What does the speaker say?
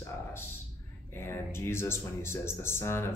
Us. And Jesus, when he says the Son of